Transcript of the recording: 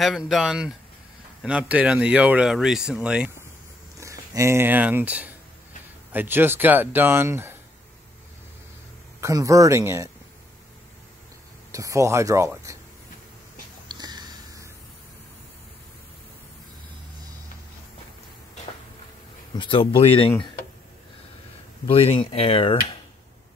Haven't done an update on the Yotta recently, and I just got done converting it to full hydraulic. I'm still bleeding air.